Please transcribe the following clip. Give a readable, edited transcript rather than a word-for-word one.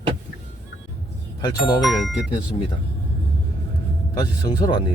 8,500원 get했습니다. 다시 성서로 왔네요.